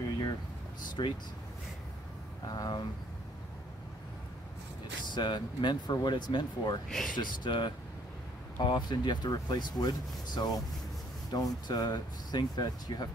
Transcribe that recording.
You're straight. It's meant for what it's meant for. It's just how often do you have to replace wood? So don't think that you have